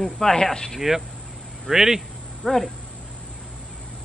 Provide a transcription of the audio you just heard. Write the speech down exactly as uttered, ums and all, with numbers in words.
Fast. Yep. Ready? Ready.